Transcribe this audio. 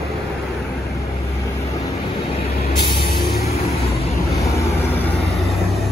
(no speech)